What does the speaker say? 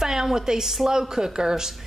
Found with these slow cookers,